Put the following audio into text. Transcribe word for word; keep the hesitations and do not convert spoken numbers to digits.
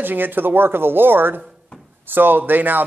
It to the work of the Lord, so they now